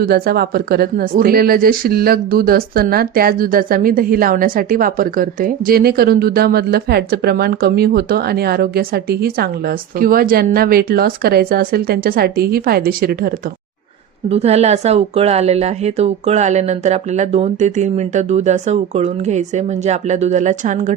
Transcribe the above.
दुधाचा वापर करत नसते. उरलेलं जे शिल्लक दूध असतं ना, त्याच दुधाचा मी दही लावण्यासाठी वापर करते, जेणेकरून दुधामधलं फॅटचं प्रमाण कमी होतं आणि आरोग्यासाठीही चांगलं असतं किंवा ज्यांना वेट लॉस करायचा असेल त्यांच्यासाठीही फायदेशीर ठरतं. दुधाला असा उकळ आलेला आहे, तो उकळ आल्यानंतर आपल्याला 2 ते 3 मिनिटं दूध असं उकळून घ्यायचंय, म्हणजे आपल्या दुधाला छान घट्ट.